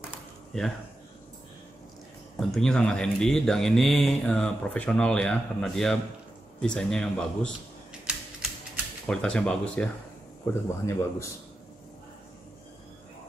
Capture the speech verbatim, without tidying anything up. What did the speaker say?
Ya. Bentuknya sangat handy dan ini eh, profesional ya, karena dia desainnya yang bagus, kualitasnya bagus ya, kualitas bahannya bagus.